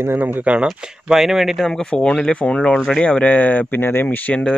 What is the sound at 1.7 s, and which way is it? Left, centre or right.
Speech, centre.